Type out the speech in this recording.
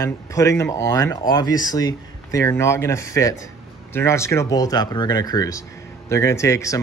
And putting them on, obviously they are not gonna fit. They're not just gonna bolt up and we're gonna cruise. They're gonna take some